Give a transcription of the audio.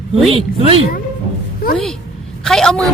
เฮ้ยเฮ้ย เฮ้ย ใครเอามือ